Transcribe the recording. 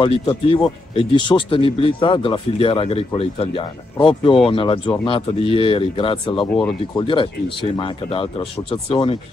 Qualitativo e di sostenibilità della filiera agricola italiana. Proprio nella giornata di ieri, grazie al lavoro di Coldiretti, insieme anche ad altre associazioni,